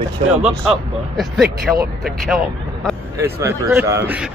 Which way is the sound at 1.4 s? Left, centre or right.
Right.